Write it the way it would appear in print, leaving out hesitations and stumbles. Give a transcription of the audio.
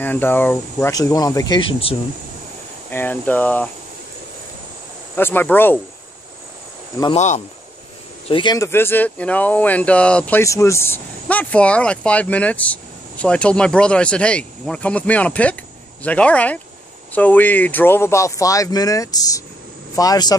And we're actually going on vacation soon. And that's my bro and my mom. So he came to visit, you know, and the place was not far, like 5 minutes. So I told my brother, I said, hey, you want to come with me on a pick? He's like, all right. So we drove about 5 minutes, 5, 7.